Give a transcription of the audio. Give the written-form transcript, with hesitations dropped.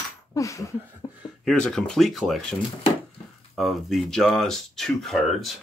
Here's a complete collection of the Jaws 2 cards.